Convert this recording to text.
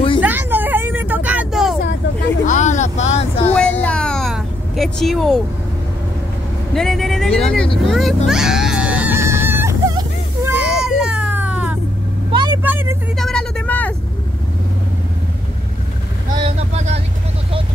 Nando, deja de irme tocando. Ah, la panza. ¡Huela! ¡Qué chivo! Dele, dele, dele, dele. ¡Huela! ¡Pare, pare! Necesito ver a los demás. No, no pasa así como nosotros.